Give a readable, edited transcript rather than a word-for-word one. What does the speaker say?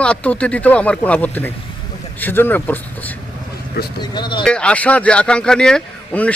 আত্মহুতি দিতেও আমার কোনো আপত্তি নেই, সেজন্য প্রস্তুত আছি। প্রস্তুত। আশা যে আকাঙ্ক্ষা নিয়ে।